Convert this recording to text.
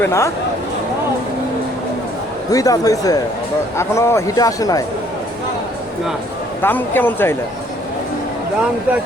না, দুই দাঁত হয়েছে, এখনো হিটে আসে নাই। না। দাম কেমন চাইলে? দাম।